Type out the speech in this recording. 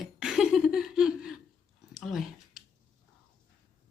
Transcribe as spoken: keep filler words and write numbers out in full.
อร่อย